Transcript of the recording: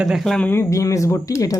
দেখালাম আমি বিএমএস বোর্ডটি, এটা।